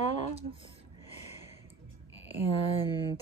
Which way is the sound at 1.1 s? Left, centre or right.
Left.